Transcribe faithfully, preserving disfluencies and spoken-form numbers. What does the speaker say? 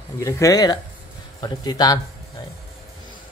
Như cái khế đó, và thép titan. Đấy.